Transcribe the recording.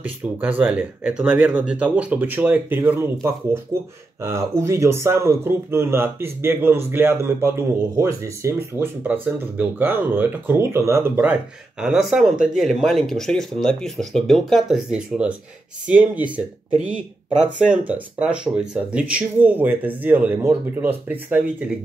Надпись-то указали. Это, наверное, для того, чтобы человек перевернул упаковку, увидел самую крупную надпись беглым взглядом и подумал: ого, здесь 78% белка, ну это круто, надо брать. А на самом-то деле маленьким шрифтом написано, что белка-то здесь у нас 73%. Спрашивается, для чего вы это сделали? Может быть, у нас представители